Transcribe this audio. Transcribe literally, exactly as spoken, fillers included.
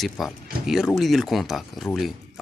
هي ال relais ديال ال contact، ال relais.